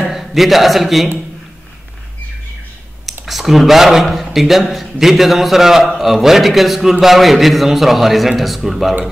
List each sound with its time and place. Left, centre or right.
0.1 s a man's voice: centre
3.3 s a man's voice: centre